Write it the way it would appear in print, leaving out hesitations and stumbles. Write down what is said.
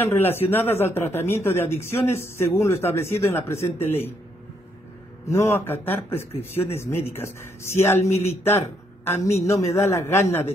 Relacionadas al tratamiento de adicciones según lo establecido en la presente ley. No acatar prescripciones médicas. Si al militar a mí no me da la gana de